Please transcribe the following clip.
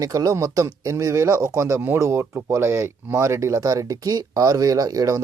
ఎన్నికల్లో మొత్తం 8,103 ఓట్లు పోలయ్యాయి. మారెడ్డి లతారెడ్డికి 6,700.